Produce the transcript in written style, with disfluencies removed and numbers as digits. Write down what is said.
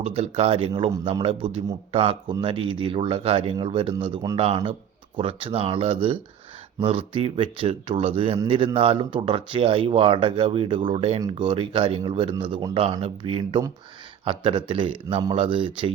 കൂടുതൽ കാര്യങ്ങളും നമ്മളെ ബുദ്ധിമുട്ടാക്കുന്ന രീതിയിലുള്ള കാര്യങ്ങൾ വരുന്നത് കൊണ്ടാണ് കുറച്ച് നാൾ അത് നിർത്തി വെച്ചിട്ടുള്ളത്. എന്നിരുന്നാലും തുടർച്ചയായി വാടക വീടുകളുടെ എൻക്വയറി കാര്യങ്ങൾ വരുന്നത് കൊണ്ടാണ് വീണ്ടും അത്തരത്തിൽ നമ്മളത്.